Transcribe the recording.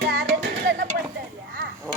ரெண்டு என்ன பண்ணிட்டாரு?